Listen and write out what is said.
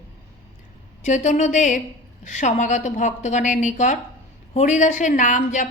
চৈতন্যদেব সমাগত ভক্তগণের নিকট হরিদাসের নাম জপ।